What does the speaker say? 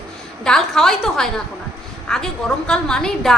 ডাল খাওয়াই তো হয় না এখন আর। আগে গরমকাল মানেই ডাল।